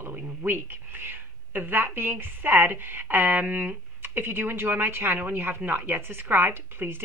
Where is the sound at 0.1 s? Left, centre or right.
Right.